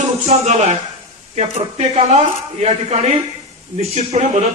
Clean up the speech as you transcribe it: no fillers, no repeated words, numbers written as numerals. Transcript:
नुकसान झालं आहे त्या प्रत्येकाला या ठिकाणी निश्चितपणे मदत.